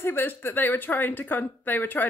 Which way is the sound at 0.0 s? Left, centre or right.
Left.